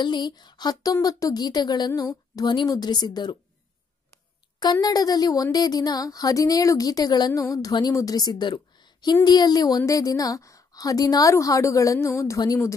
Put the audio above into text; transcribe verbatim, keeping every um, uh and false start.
ಹತ್ತೊಂಬತ್ತು ಗೀತೆಗಳನ್ನು ಧ್ವನಿಮುದ್ರಿಸಿದ್ದರು. ಕನ್ನಡದಲ್ಲಿ ಒಂದೇ ದಿನ ಹದಿನೇಳು ಗೀತೆಗಳನ್ನು ಧ್ವನಿಮುದ್ರಿಸಿದ್ದರು. ಹಿಂದಿಯಲ್ಲಿ ಒಂದೇ ದಿನ ಹದಿನಾರು ಹಾಡುಗಳನ್ನು ಧ್ವನಿಮುದ್ರಿಸಿದ್ದರು.